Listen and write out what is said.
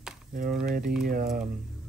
They're already